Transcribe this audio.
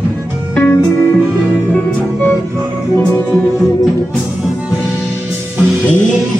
Un.